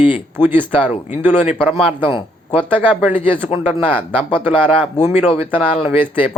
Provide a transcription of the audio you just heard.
పూజిస్తారు. ఇందులోని పరమార్థం, కొత్తగా పెళ్లి చేసుకుంటున్న దంపతులారా, భూమిలో విత్తనాలను వేస్తే.